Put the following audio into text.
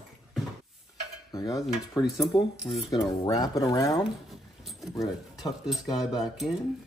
All right, guys, and it's pretty simple. We're just gonna wrap it around. We're gonna tuck this guy back in.